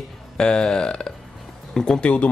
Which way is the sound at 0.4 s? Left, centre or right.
Centre.